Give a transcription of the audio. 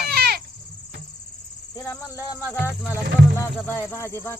तिला म्हणलं मगाच मला करू लाग बाय भाजी भात.